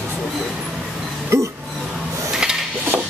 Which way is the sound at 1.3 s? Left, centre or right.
Right.